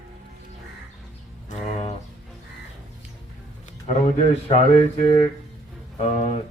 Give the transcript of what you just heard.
खरं म्हणजे शाळेचे.